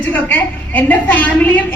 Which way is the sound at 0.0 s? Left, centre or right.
Left.